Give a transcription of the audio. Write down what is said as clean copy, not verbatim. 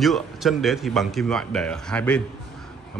Nhựa, chân đế thì bằng kim loại để ở hai bên.